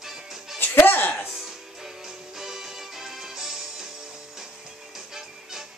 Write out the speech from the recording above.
Yes!